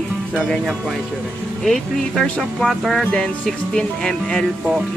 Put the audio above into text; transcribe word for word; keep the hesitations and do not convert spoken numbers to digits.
So, ganyan po ang itsura. eight liters of water, then sixteen milliliters po.